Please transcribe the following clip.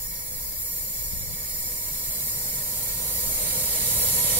(no speech)